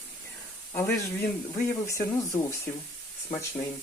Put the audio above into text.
Але ж він виявився ну зовсім смачненький.